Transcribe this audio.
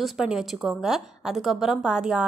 Juice பண்ணி வச்சுக்கோங்க. அதுக்கப்புறம் பாதி.